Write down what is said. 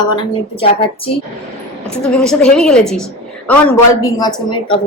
বাবান এখন একটু চা খাচ্ছি। আচ্ছা, তুই বিঙ্গোর সাথে হেভি খেলেছিস। বাবান বল, বিঙ্গো আজকে আমার কথা।